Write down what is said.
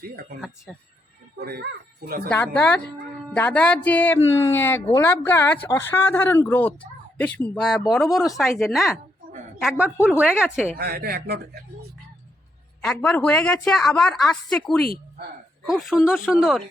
এখন। আচ্ছা। পরে ফুল আসার দাদার যে গোলাপ গাছ অসাধারণ গ্রোথ, বেশ বড় বড় সাইজের না? হ্যাঁ। একবার ফুল হয়ে গেছে। হ্যাঁ, এটা এক লট। একবার হয়ে গেছে, আবার আসছে কুড়ি। খুব সুন্দর সুন্দর।